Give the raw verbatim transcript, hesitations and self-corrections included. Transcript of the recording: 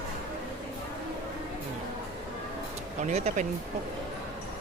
นี่ ตรงนี้ก็จะเป็นพวก